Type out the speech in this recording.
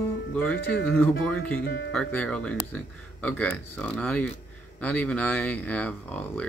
Glory to the newborn King. Hark the herald angels sing. Okay, so not even I have all the lyrics.